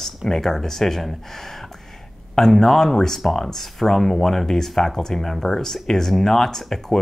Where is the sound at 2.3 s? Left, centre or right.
Centre.